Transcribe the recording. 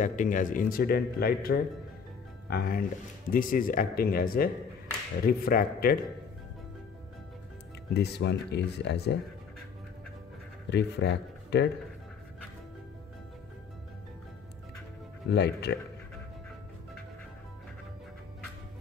Acting as incident light ray and this is acting as a refracted, this one is as a refracted light ray.